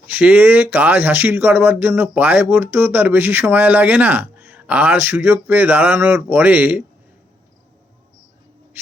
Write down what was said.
সে কাজ হাসিল করবার জন্য পায়ে পড়তেও তার বেশি সময় লাগে না, আর সুযোগ পেয়ে দাঁড়ানোর পরে।